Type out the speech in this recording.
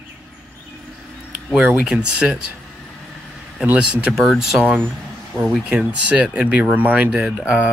Where we can sit and listen to bird song, where we can sit and be reminded